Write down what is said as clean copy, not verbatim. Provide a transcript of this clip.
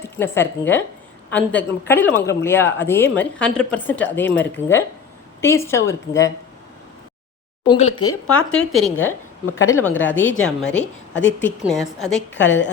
திக்னஸாக இருக்குங்க. அந்த நம்ம கடையில் வாங்குறோம் இல்லையா, அதே மாதிரி 100% அதே மாதிரி இருக்குங்க. டேஸ்ட்டாகவும் இருக்குங்க. உங்களுக்கு பார்த்தவே தெரியுங்க, நம்ம கடையில் வாங்குற அதே ஜாம் மாதிரி அதே திக்னஸ், அதே கலர்.